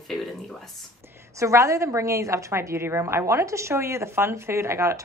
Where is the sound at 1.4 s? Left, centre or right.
Right.